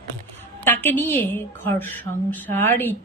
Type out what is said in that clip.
তাকে নিয়ে ঘর সংসার।